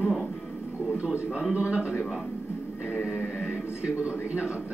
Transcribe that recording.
もこう当時バンドの中では、見つけることができなかった。